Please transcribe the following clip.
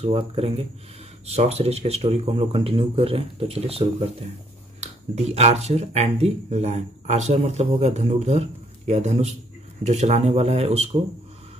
शुरुआत करेंगे। Short series के स्टोरी को हम लोग कंटिन्यू कर रहे हैं, तो चलिए शुरू करते हैं। The Archer and the Lion. Archer मतलब होगा धनुर्धर या धनुष जो चलाने वाला है उसको।